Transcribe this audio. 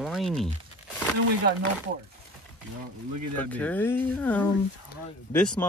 Slimy. And we got no fork. No, look at that. Okay, this